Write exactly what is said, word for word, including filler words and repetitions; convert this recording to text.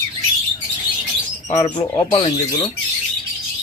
Purple opaline যেগুলো।